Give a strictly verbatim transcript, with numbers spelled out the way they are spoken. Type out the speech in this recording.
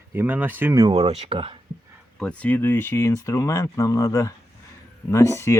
Именно сімерочка. Под слідуючий інструмент нам треба на.